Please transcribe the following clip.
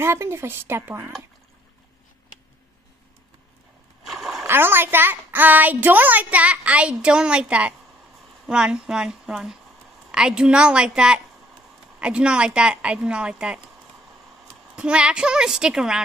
What happened if I step on it? I don't like that. I don't like that. I don't like that. Run, run, run. I do not like that. I do not like that. I do not like that. I actually want to stick around.